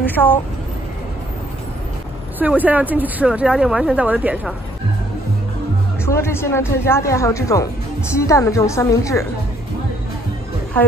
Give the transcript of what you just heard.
烧，所以我现在要进去吃了。这家店完全在我的点上。除了这些呢，这家店还有这种鸡蛋的这种三明治，还有。